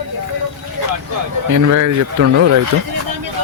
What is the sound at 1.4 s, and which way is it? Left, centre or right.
Speech, right.